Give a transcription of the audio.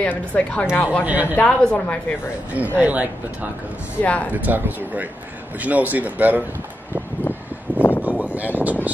And just like hung out walking around. That was one of my favorites. I like the tacos. Yeah. The tacos were great. But you know what's even better? When you go with Manny to a